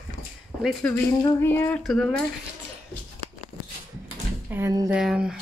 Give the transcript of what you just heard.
Little window here to the left, and then